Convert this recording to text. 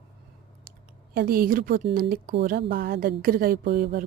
అది ఎగిరిపోతుందండి కూర బాగా దగ్గరగా అయిపోయే వరకు.